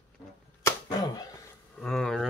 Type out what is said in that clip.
Oh, I